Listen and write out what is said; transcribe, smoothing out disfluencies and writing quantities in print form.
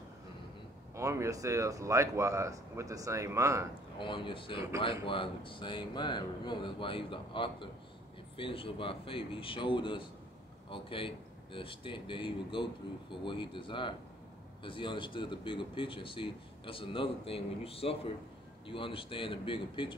Arm yourselves likewise with the same mind. Arm yourself likewise with the same mind. Remember, that's why he's the author and finisher of our faith. He showed us, okay, the extent that he would go through for what he desired, because he understood the bigger picture. See, that's another thing. When you suffer, you understand the bigger picture.